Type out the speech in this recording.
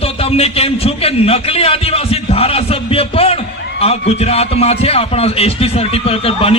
તો તમને કેમ છું કે નકલી આદિવાસી ધારાસભ્ય પણ આ ગુજરાતમાં છે. આપણા એસટી સર્ટિફિકેટ બની.